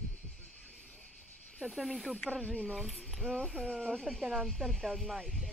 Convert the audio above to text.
Sad se mi tu pržimo. Ostaće nam crte od majke.